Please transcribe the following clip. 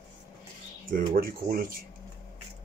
The, what do you call it?